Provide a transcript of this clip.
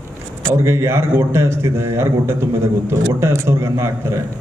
ಅವ್ರಿಗೆ ಯಾರಿಗೆ ಹೊಟ್ಟೆ ಹಸ್ತಿದೆ, ಯಾರಿಗೆ ಹೊಟ್ಟೆ ತುಂಬಿದೆ ಗೊತ್ತು. ಹೊಟ್ಟೆ ಹಸ್ತವ್ರಿಗೆ ಅನ್ನ ಹಾಕ್ತಾರೆ.